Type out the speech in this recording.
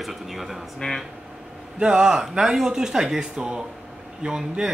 ちょっと苦手なんですね。じゃあ内容としてはゲストを呼んで。